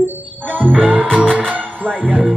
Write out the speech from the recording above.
Player.